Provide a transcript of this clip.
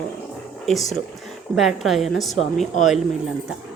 ಹೆಸರು ಬ್ಯಾಟರಾಯನ ಸ್ವಾಮಿ oil mill ಅಂತ.